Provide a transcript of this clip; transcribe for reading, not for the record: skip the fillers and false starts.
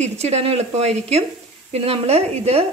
തിരിച്ചിടാനും എളുപ്പമായിരിക്കും. പിന്നെ നമ്മൾ ഇത്